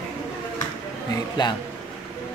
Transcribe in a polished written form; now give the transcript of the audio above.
Wait lang.